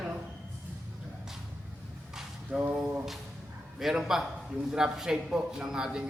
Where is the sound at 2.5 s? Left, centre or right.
Right.